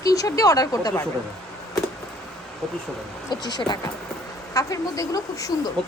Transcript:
Screenshot দিয়ে order করতে পারবেন। 2500 টাকা। 2500 টাকা। 2500 টাকা। হাফের মধ্যে এগুলো খুব সুন্দর।